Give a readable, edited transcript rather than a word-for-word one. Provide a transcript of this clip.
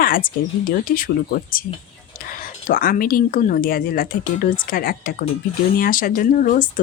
আজকের ভিডিওটি শুরু করছি। তো আমি রিঙ্কু, নদিয়া জেলা থেকে রোজকার একটা করে ভিডিও নিয়ে আসার জন্য রোজ।